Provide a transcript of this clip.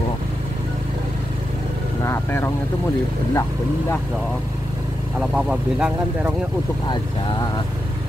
Nah, terongnya tuh mau dibelah-belah loh. Kalau papa bilang kan terongnya utuh aja.